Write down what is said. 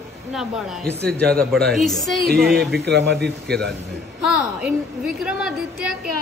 ना बड़ा है, इससे ज्यादा बड़ा है। इससे ही ये विक्रमादित्य के राज में। हाँ, इन विक्रमादित्य के।